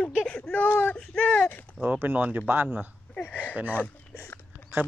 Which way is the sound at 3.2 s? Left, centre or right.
Left.